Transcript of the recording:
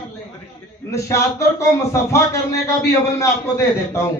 नशादर को मुसफ़ा करने का भी अमल मैं आपको दे देता हूँ।